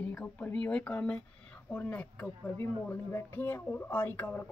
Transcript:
के ऊपर भी वही काम है और नेक के ऊपर भी मोरनी बैठी है और आरी का वर्क।